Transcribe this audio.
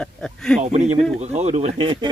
เป่าไปนี่ยังไม่ถูกกับเขาดูเลย